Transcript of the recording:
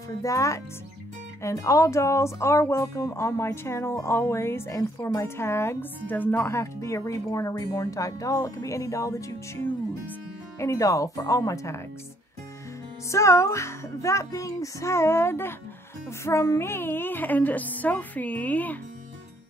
For that. And all dolls are welcome on my channel always, and for my tags. Does not have to be a reborn or reborn type doll. It can be any doll that you choose. Any doll for all my tags. So, that being said, from me and Sophie,